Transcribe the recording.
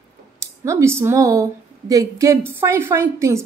No be small o. They get fine fine things.